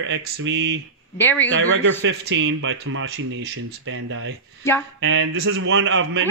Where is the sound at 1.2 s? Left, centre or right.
Centre.